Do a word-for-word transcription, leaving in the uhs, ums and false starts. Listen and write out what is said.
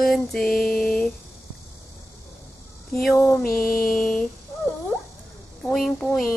은지, 귀요미, 뿌잉뿌잉.